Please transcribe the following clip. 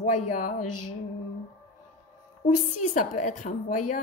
Voyage. Aussi, ça peut être un voyage.